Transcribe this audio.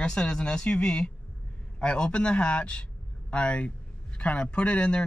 I said, it's an SUV. I open the hatch. I kind of put it in there.